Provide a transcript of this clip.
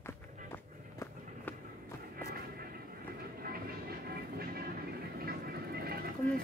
Come.